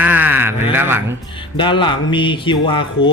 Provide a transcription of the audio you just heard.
ในด้านหลัง ด้านหลังมี QR code.